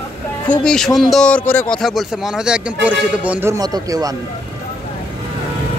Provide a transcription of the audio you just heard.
খুবই সুন্দর করে কথা বলছে, মনে হয় একদম পরিচিত বন্ধুর মতো কেউ আমি।